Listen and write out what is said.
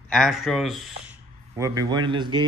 Astros will be winning this game.